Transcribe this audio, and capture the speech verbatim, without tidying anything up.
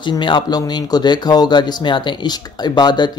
जिनमें आप लोगों ने इनको देखा होगा, जिसमें आते हैं इश्क इबादत।